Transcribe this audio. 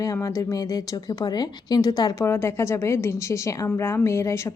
আমাদের মেয়েদের চোখে পড়ে। কিন্তু তারপরও দেখা যাবে দিন শেষে আমরা মেয়েরাই সব।